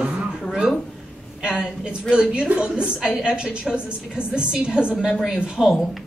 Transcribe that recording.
Peru, and it's really beautiful. And this, I actually chose this because this seed has a memory of home.